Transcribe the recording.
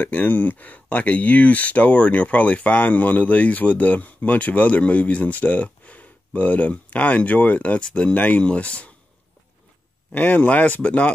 In like a used store, and you'll probably find one of these with a bunch of other movies and stuff. But I enjoy it. That's The Nameless. And last but not